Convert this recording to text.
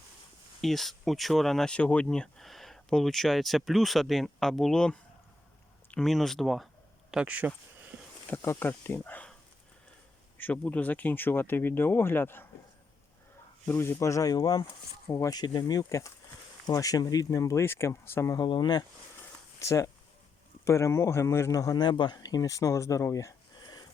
Із учора на сьогодні виходить плюс 1, а було мінус 2. Так що така картина. Що буду закінчувати відеогляд. Друзі, бажаю вам у ваші домівки, вашим рідним, близьким. Саме головне — це перемоги, мирного неба і міцного здоров'я.